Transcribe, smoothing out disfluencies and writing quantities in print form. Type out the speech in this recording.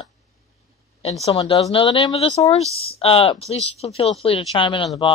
And someone does know the name of this horse, please feel free to chime in on the